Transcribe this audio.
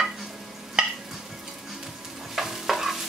(no speech)